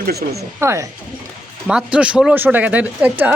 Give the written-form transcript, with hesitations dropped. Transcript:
1600। হ্যাঁ, মাত্র 1600 টাকা। দেখেন একটা।